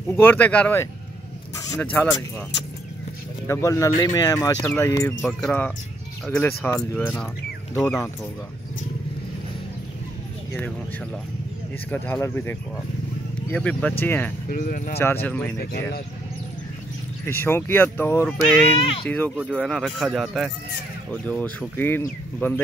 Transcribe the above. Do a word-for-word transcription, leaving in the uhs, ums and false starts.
गौर ते कार्रवाई झाला देखो आप, डबल नली में है माशाल्लाह। ये बकरा अगले साल जो है ना दो दांत होगा। ये देखो माशाल्लाह, इसका झालर भी देखो आप। ये भी बच्चे हैं, चार चार महीने के हैं। शौकिया तौर पे इन चीज़ों को जो है ना रखा जाता है, तो जो शौकीन बंदे।